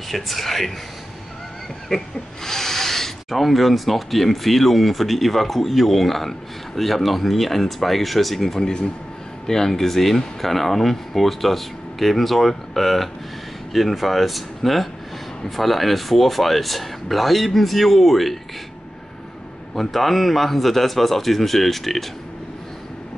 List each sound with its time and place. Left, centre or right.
0.1 s speech: centre
1.9 s speech: centre
2.4 s snake: centre
3.3 s speech: centre
8.5 s speech: left; by 18.4 s centre
19.7 s speech: centre